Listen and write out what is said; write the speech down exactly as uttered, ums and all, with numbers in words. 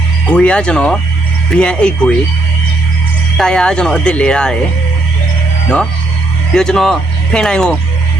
ဂွေကကျွန်တော် B N ရှစ် ဂွေတာယာကကျွန်တော်အသစ်လဲထားတယ်နော်ပြီးတော့ကျွန်တော်ဖင်နိုင်ကို။